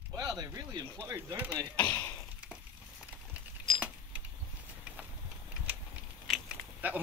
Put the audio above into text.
Wow, they really implode, don't they? That one.